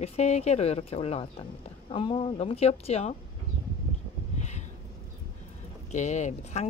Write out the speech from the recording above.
세 개로 이렇게 올라왔답니다. 어머, 너무 귀엽지요? 이게.